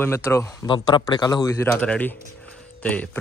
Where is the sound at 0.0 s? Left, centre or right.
Centre.